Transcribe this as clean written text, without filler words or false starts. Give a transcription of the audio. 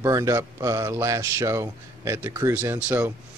Burned up last show at the Cruise In. So.